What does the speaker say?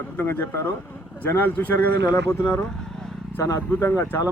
అద్భుతంగా చెప్పారు. జనాలు చూశారు కదండి ఎలా పోతున్నారు, చాలా అద్భుతంగా చాలా.